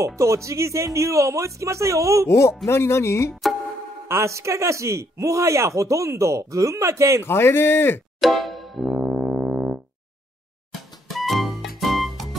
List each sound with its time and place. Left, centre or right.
0.0 s speech: right
2.2 s speech: left
4.1 s speech: right
7.2 s speech: left
8.2 s music: centre
8.9 s music: centre
11.1 s music: centre